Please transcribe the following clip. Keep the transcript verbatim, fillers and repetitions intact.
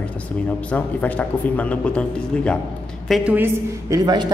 Vai estar subindo a opção e vai estar confirmando o botão de desligar. Feito isso, ele vai estar